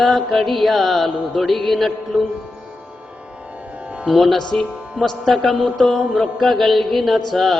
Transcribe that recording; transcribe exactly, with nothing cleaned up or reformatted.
కడియాలు దొడిగినట్లు మొనసి మస్తకముతో మ్రొక్కగల్గిన.